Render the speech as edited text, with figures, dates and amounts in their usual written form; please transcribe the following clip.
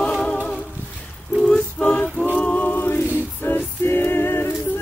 Успокоится сердце.